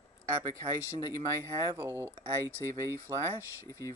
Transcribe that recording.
application that you may have, or ATVFlash if you